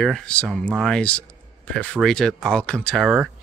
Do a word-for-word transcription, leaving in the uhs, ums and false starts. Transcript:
Here, some nice perforated Alcantara.